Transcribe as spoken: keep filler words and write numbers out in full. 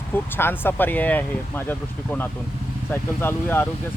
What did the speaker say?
खूप छानसा पर्याय आहे माझ्या दृष्टिकोनातून. सायकल चालवूया आरोग्य.